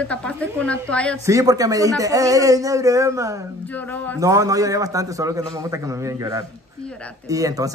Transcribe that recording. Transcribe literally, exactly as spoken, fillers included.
Te tapaste con una toalla. Sí, porque me dijiste, eh, es una broma. Lloró bastante. No, no lloré bastante, solo que no me gusta que me miren llorar. Sí, lloraste. Y entonces.